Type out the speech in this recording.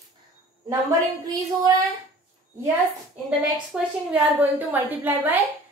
Number increase हो रहा है. Yes, in the next question we are going to multiply by